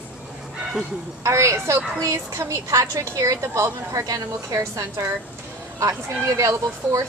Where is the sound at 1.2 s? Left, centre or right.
Right.